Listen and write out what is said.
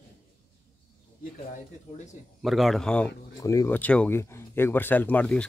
ये कराए थे थोड़े से मरगाड़, हाँ नहीं अच्छे होगी। एक बार सेल्फ मार दी।